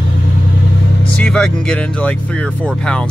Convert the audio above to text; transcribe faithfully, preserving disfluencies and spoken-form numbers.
See if I can get into like three or four pounds.